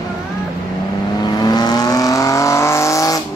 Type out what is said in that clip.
(no speech)